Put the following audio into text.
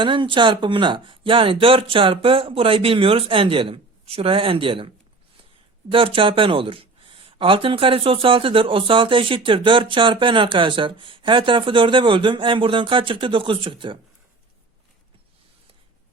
Çarpımına, yani 4 çarpı, burayı bilmiyoruz, n diyelim. Şuraya n diyelim. 4 çarpı n olur. 6'nın karesi 36'dır. 36 eşittir 4 çarpı n arkadaşlar. Her tarafı 4'e böldüm. N buradan kaç çıktı? 9 çıktı.